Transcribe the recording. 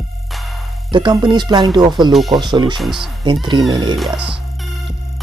The company is planning to offer low-cost solutions in three main areas.